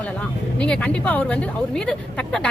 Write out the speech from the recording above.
சொல்லலாம். நீங்க கண்டிப்பா அவர் வந்து அவர் மீது தக்க